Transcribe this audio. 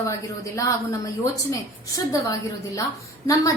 ವಾಗಿರೋದಿಲ್ಲ ಹಾಗೂ ನಮ್ಮ ಯೋಚನೆ ಶುದ್ಧವಾಗಿರೋದಿಲ್ಲ. ನಮ್ಮ.